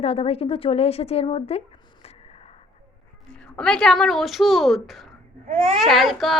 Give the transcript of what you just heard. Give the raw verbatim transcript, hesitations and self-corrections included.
দাদাভাই কিন্তু চলে এসেছে এর মধ্যে। ও এটা আমার ওষুধ, শ্যালকল।